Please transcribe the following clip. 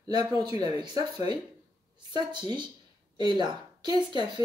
La plantule avec sa feuille, sa tige, et là, qu'est-ce qu'a fait